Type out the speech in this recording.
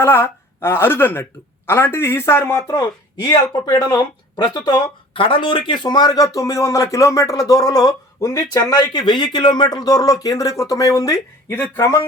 చాలా అరుదన్నట్టు. అలాంటిది ఈసారి మాత్రం ఈ అల్పపీడనం ప్రస్తుతం కడలూరుకి సుమారుగా 900 కిలోమీటర్ల దూరంలో ఉంది. చెన్నైకి 1000 కిలోమీటర్ల దూరంలో కేంద్రీకృతమై ఉంది. ఇది క్రమంగా